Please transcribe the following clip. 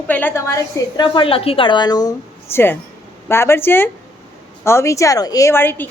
પહેલાં તમારે ક્ષેત્રફળ લખી કાઢવાનું છે, બરાબર છે? હવે વિચારો, એ વાળી.